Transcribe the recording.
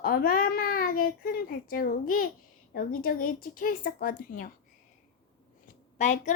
어마어마하게 큰 발자국이 여기저기 찍혀 있었거든요.